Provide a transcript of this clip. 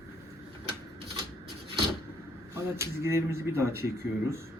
Ara çizgilerimizi bir daha çekiyoruz.